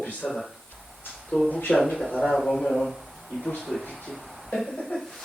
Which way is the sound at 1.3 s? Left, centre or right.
Centre.